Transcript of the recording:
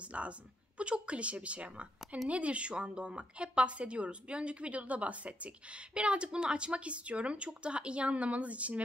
Lazım. Bu çok klişe bir şey ama. Hani nedir şu anda olmak? Hep bahsediyoruz. Bir önceki videoda da bahsettik. Birazcık bunu açmak istiyorum. Çok daha iyi anlamanız için ve